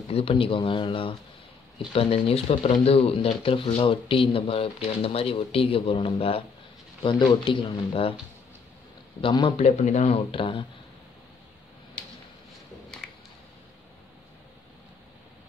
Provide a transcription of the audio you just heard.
இது பண்ணிக்கோங்க நல்லா. இப்போ அந்த நியூஸ் பேப்பர் வந்து இந்த இடத்துல ஃபுல்லாக ஒட்டி இந்த மாதிரி இப்படி அந்த மாதிரி ஒட்டிக்க போகிறோம் நம்ம. இப்போ வந்து ஒட்டிக்கலாம். நம்ம கம் அப்ளை பண்ணி தான் நான் ஒட்டுறேன்.